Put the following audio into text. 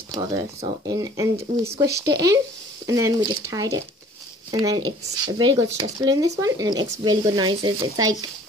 Pour the salt in, and we squished it in, and then we just tied it. And then it's a really good stress balloon, this one, and it makes really good noises. It's like